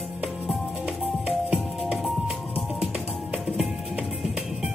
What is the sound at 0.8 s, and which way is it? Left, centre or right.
Music, centre.